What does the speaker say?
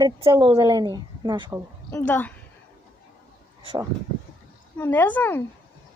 Пред цело оделение на школа. Да. Шо? Ма не знам.